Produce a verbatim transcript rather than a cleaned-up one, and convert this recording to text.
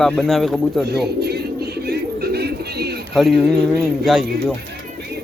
આ બનાવે કબૂતર જો, હળવી વીણી વીણીને જાય જો.